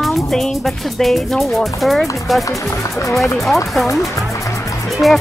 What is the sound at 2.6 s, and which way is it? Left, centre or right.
Speech, left.